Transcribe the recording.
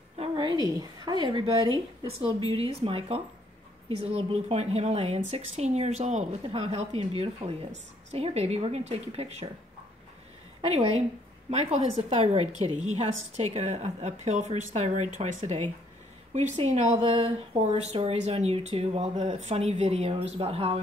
Alrighty. Hi, everybody. This little beauty is Michael. He's a little Bluepoint Himalayan, 16 years old. Look at how healthy and beautiful he is. Stay here, baby. We're going to take your picture. Anyway, Michael has a thyroid kitty. He has to take a pill for his thyroid twice a day. We've seen all the horror stories on YouTube, all the funny videos about how